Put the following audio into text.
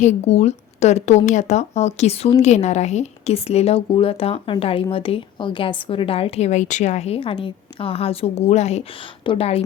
हे गूळ, तर तो मी आता किसून घेणार आहे. किसलेला गूळ आता डाळीमध्ये गॅसवर डाळ ठेवायची आहे आणि हा जो गूळ आहे तो डाळी.